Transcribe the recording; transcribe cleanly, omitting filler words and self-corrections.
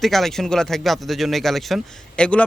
কালেকশনগুলো থাকবে আপনাদের জন্য এই কালেকশন এগুলো।